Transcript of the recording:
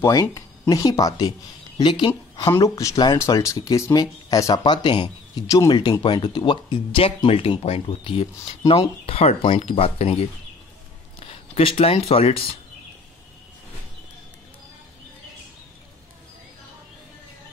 Point नहीं पाते। लेकिन हम लोग क्रिस्टलाइन सॉलिड्स के केस में ऐसा पाते हैं कि जो मेल्टिंग पॉइंट होती है वह exact melting point होती है। Now third point की बात करेंगे, क्रिस्टलाइन सॉलिड्स।